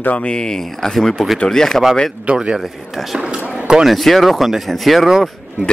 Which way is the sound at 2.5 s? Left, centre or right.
Centre.